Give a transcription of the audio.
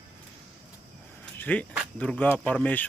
Shri Durga Parameshwari.